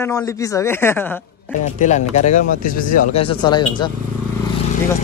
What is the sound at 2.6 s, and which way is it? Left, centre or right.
Speech, left.